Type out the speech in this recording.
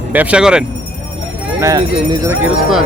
ব্যবসা করেন না? নিজেরা গৃহস্থ।